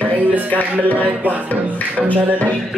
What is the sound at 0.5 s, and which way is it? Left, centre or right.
Music, left.